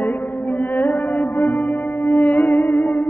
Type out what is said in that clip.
Bekledim.